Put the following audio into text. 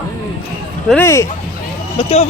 Dali! Ba't ka?